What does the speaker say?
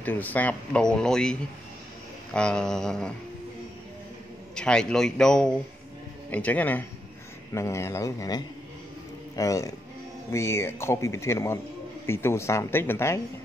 ទូរស័ព្ទដូរលុយឆែកលុយដូរអីចឹងណាហ្នឹងហើយឥឡូវថ្ងៃនេះវាខុសពីប្រធានបទពីទូរស័ព្ទបន្តិចប៉ុន្តែ។